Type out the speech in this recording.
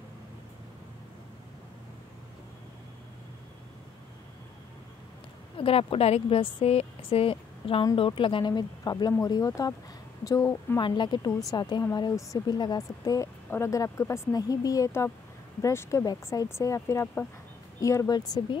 अगर आपको direct brush से ऐसे राउंड डॉट लगाने में प्रॉब्लम हो रही हो तो आप जो मांडला के टूल्स आते हैं हमारे उससे भी लगा सकते हैं, और अगर आपके पास नहीं भी है तो आप ब्रश के बैक साइड से या फिर आप ईयरबड से भी।